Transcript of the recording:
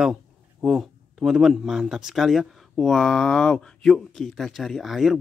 Oh, teman-teman, mantap sekali ya. Wow, yuk kita cari air.